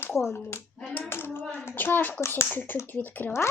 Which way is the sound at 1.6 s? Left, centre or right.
Left.